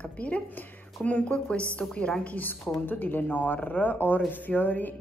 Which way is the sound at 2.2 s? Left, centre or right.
Left.